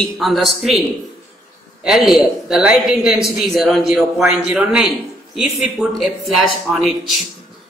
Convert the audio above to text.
On the screen. Earlier, the light intensity is around 0.09. If we put a flash on it.